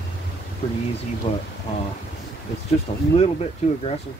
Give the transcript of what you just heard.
Pretty easy, but it's just a little bit too aggressive.